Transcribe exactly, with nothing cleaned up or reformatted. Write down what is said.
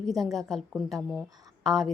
విధంగా కలుపుకుంటామో ఆ.